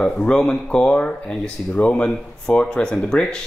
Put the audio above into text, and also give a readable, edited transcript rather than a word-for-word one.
Roman core, and you see the Roman fortress and the bridge.